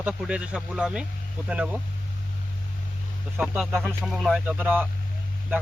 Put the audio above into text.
ফুটেছে সবগুলো আমি পুঁতে নেব। তো সব তো দেখানো সম্ভব নয়, যতটা।